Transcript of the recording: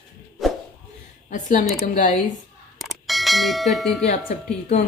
अस्सलाम वालेकुम गाइस, उम्मीद करती हूँ कि आप सब ठीक होंगे।